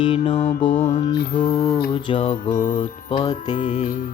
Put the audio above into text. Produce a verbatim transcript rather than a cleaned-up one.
Dinabandhu জগৎপতে।